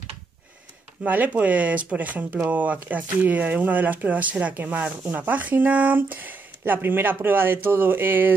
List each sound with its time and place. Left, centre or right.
1.0 s speech: right